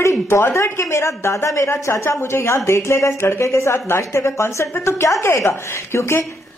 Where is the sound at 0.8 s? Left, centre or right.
Left.